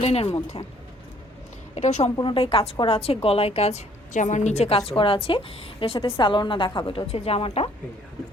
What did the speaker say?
গোল্ডেনের মধ্যে এটাও সম্পূর্ণটাই কাজ করা আছে, গলায় কাজ, জামার নিচে কাজ করা আছে। এটার সাথে সালোয়ার দেখাবো। এটা হচ্ছে জামাটা।